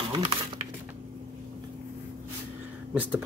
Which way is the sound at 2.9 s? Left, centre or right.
Centre.